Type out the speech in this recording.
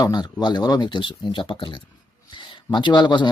ఉన్నారు. వాళ్ళు ఎవరో మీకు తెలుసు, నేను చెప్పక్కర్లేదు. మంచి వాళ్ళ కోసం.